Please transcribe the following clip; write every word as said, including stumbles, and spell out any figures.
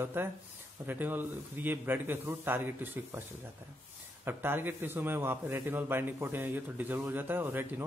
होता है और रेटिनॉल फिर ये ब्लड के through target tissue के पास चल जाता है। अब टारगेट टिश्यू में वहाँ पे retinol binding protein है, ये तो डिजोल्व हो जाता है और रेटिनॉल।